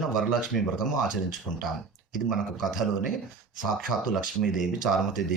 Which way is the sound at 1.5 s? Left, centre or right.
Centre.